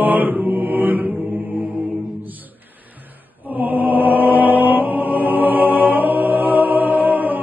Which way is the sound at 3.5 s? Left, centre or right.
Right.